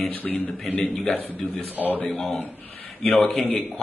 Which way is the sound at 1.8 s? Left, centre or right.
Left.